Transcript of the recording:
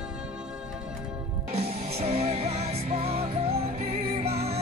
Joy, bright spark of divine.